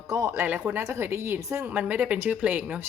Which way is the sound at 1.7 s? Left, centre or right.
Right.